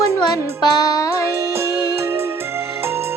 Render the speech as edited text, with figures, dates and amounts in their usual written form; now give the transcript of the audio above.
วันๆไป